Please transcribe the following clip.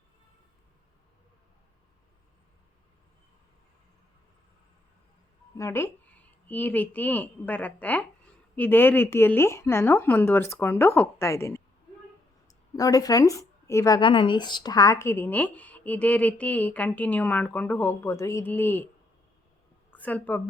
ನೋಡಿ, ಈ ರೀತಿ ಬರುತ್ತೆ. ಇದೇ ರೀತಿಯಲ್ಲಿ ನಾನು ಮುಂದುವರಿಸ್ಕೊಂಡು ಹೋಗ್ತಾ ಇದ್ದೀನಿ. ನೋಡಿ ಫ್ರೆಂಡ್ಸ್, ಇವಾಗ ನಾನು ಇಷ್ಟು ಹಾಕಿದ್ದೀನಿ. ಇದೇ ರೀತಿ ಕಂಟಿನ್ಯೂ ಮಾಡಿಕೊಂಡು ಹೋಗ್ಬೋದು. ಇಲ್ಲಿ ಸ್ವಲ್ಪ.